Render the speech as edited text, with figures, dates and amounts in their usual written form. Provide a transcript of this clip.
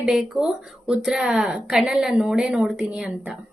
ಬೇಕು ಉತ್ತರ ಕಣ್ಣಲ್ಲಿ ನಾನು ನೋಡೇ ನೋಡ್ತೀನಿ ಅಂತ.